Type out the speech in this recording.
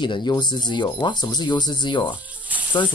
能忧思之佑，哇，什么是忧思之佑啊？专属。